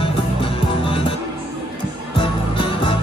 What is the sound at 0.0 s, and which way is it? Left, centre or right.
Music, centre.